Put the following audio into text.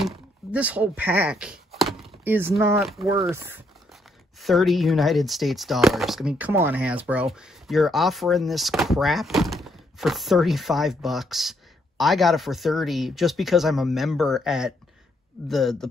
This whole pack is not worth 30 United States dollars. I mean, come on, Hasbro. You're offering this crap for 35 bucks. I got it for 30 just because I'm a member at the